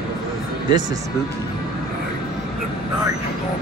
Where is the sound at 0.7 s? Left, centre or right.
Centre.